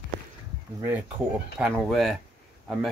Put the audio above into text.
The rear quarter panel there.